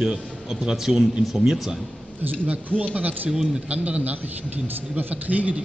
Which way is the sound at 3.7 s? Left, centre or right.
Right.